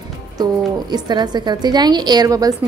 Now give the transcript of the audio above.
तो इस तरह से करते जाएंगे, एयर बबल्स।